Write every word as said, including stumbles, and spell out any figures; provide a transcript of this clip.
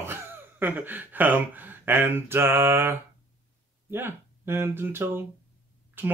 um, and, uh, yeah, and until tomorrow.